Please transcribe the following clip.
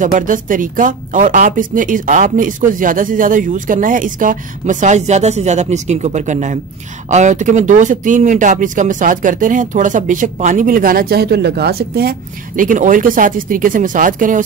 ज़बरदस्त तरीका और आपने इसको ज़्यादा से ज़्यादा यूज़ करना है, इसका मसाज ज़्यादा से ज़्यादा अपनी स्किन के ऊपर करना है। और तकरीबन 2 से 3 मिनट आप इसका मसाज करते रहें। थोड़ा सा बेशक पानी भी लगाना चाहे तो लगा सकते हैं, लेकिन ऑयल के साथ इस तरीके से मसाज करें। और